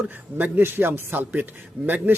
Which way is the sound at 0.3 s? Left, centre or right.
Right.